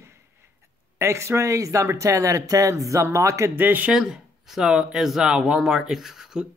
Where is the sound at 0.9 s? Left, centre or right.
Right.